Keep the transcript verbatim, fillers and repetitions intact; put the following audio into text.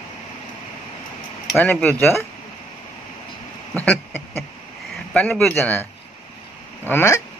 ପାଣି ପିଉଛ? ପାଣି ପିଉଛ ନା ମାମା?